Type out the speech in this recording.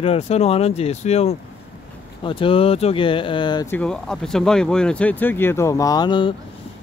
선호하는지 수영 저쪽에 지금 앞에 전방에 보이는 저기에도 많은.